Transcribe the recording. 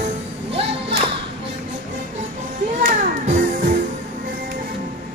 Silang.